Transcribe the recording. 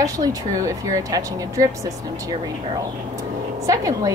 Especially true if you're attaching a drip system to your rain barrel. Secondly,